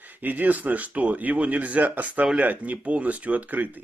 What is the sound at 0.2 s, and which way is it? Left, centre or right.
Speech, right.